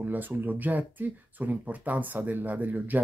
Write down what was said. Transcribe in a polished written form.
sugli oggetti, sull'importanza degli oggetti.